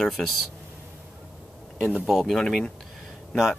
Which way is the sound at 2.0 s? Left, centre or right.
Centre.